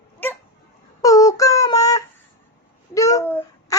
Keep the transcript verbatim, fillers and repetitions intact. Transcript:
ปูก็มา ดู